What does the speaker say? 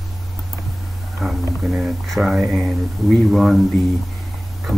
I'm gonna try and rerun the